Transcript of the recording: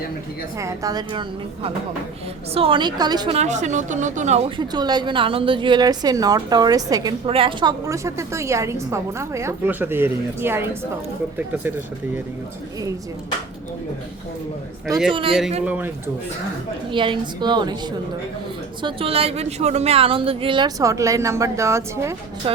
হ্যাঁ, তাদের জন্য অনেক ভালো হবে। সো অনেক কালেকশন আসছে নতুন নতুন, অবশ্যই চলে আসবেন আনন্দ জুয়েলার্সের নর্থ টাওয়ারের সেকেন্ড ফ্লোরে। আর সবগুলোর সাথে তো ইয়াররিংস পাবো না ভাইয়া? সবগুলোর সাথে ইয়ারিং আছে। ইয়াররিংস পাবো। প্রত্যেকটা সেটের সাথে ইয়ারিং আছে। এই যে। আর তো চলে আসবেন। ইয়ারিং গুলো অনেক জোস, হ্যাঁ। ইয়াররিংসগুলো অনেক সুন্দর। সো চলে আসবেন শোরুমে, আনন্দ jewellers, hotline number দেওয়া আছে। সবাই।